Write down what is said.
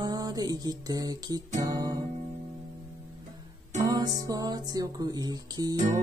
まで生きてきた。明日は強く生きよう。